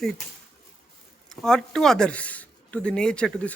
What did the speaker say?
It or to others, to the nature, to the.